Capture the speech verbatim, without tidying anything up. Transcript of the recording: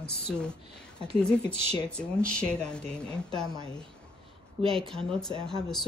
So at least if it sheds, it won't shed and then enter my where I cannot uh, have a.